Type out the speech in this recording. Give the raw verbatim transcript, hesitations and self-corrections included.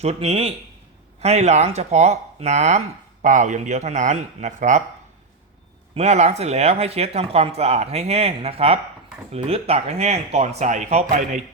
ชุดนี้ ให้ล้างเฉพาะน้ำเปล่าอย่างเดียวเท่านั้นนะครับ เมื่อล้างเสร็จแล้วให้เช็ดทำความสะอาดให้แห้งนะครับ หรือตากให้แห้งก่อนใส่เข้าไปใน